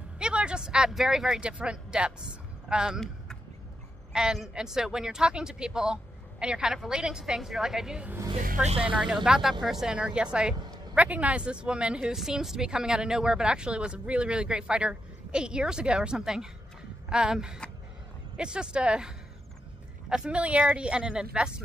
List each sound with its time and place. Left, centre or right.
0.2 s a sound: right
1.4 s speech: right
2.9 s speech: centre
4.1 s a man's voice: centre
9.0 s a man's voice: centre
10.1 s speech: right
11.0 s speech: right
12.1 s speech: centre
20.2 s speech: right